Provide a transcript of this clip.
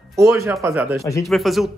Hoje, rapaziada, a gente vai fazer o